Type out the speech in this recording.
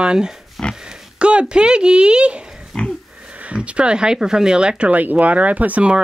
On. Good piggy. She's probably hyper from the electrolyte water. I put some more